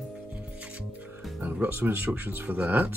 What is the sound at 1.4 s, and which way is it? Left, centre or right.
Speech, right.